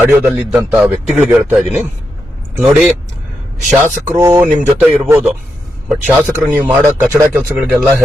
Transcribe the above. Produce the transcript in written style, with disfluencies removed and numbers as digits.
ಆಡಿಯೋದಲ್ಲಿದ್ದಂತ ವ್ಯಕ್ತಿಗಳಿಗೆ ಹೇಳ್ತಾ ಇದ್ದೀನಿ ನೋಡಿ, ಶಾಸಕರು ನಿಮ್ ಜೊತೆ ಇರ್ಬೋದು, ಬಟ್ ಶಾಸಕರು ನೀವು ಮಾಡೋ ಕಚಡ ಕೆಲಸಗಳಿಗೆಲ್ಲ.